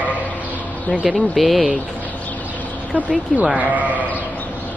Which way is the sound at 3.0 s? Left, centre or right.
Right.